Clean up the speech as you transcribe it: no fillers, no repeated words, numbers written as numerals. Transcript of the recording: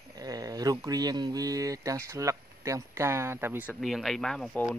រូបរាងវាទាំងស្លឹកទាំងផ្កាតែវាស្តៀងអីបាទបងប្អូន។